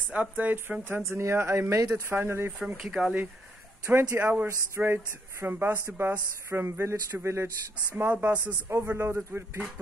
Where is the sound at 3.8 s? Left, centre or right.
Right.